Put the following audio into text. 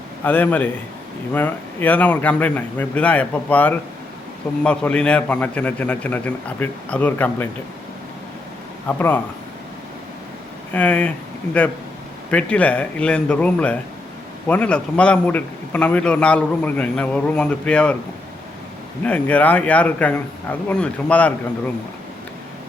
அதே மாதிரி இவன் எதனா ஒரு கம்ப்ளைண்ட்னா, இவன் இப்படி தான் எப்போ பாரு சும்மா சொல்லினே இருப்பான், நச்சு நச்சு நச்சு நச்சுன்னு அப்படின்னு, அது ஒரு கம்ப்ளைண்ட்டு. அப்புறம் இந்த பெட்டியில் இல்லை இந்த ரூமில் ஒன்றும் இல்லை, சும்மா தான் மூடி இருக்குது. இப்போ நம்ம வீட்டில் ஒரு 4 ரூம் இருக்குன்னு வைங்களேன், ஒரு ரூம் வந்து ஃப்ரீயாகவே இருக்கும். என்ன இங்கே யார் இருக்காங்கன்னு, அது ஒன்றும் இல்லை, சும்மா தான் இருக்குது அந்த ரூமு.